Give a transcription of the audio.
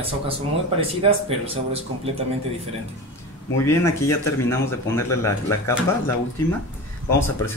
Las hojas son muy parecidas, pero el sabor es completamente diferente. Muy bien, aquí ya terminamos de ponerle la capa, la última. Vamos a presionar.